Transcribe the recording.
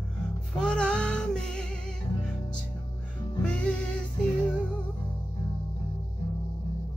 What I'm into with you.